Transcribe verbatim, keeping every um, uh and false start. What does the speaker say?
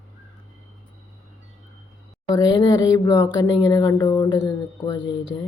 കുറേ നേരം ഈ ബ്ലോക്ക് തന്നെ ഇങ്ങനെ കണ്ടുകൊണ്ട് നിൽക്കുക ചെയ്തത്.